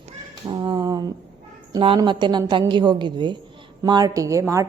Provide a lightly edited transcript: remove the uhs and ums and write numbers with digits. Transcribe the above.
ನಾನು ಮತ್ತು ನನ್ನ ತಂಗಿ ಹೋಗಿದ್ವಿ ಮಾರ್ಟಿಗೆ. ಮಾರ್ಟ್.